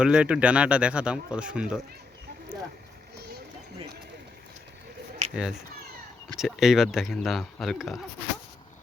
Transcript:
ধরলে একটু ডানাটা দেখাতাম কত সুন্দর। ঠিক আছে। আচ্ছা এইবার দেখেন, দাঁড়া হালকা।